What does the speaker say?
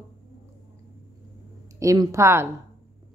Imphal.